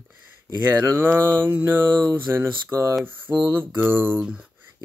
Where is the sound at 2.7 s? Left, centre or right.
Right.